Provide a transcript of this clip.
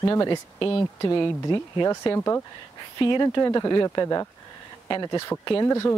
Nummer is 123, heel simpel, 24 uur per dag. En het is voor kinderen.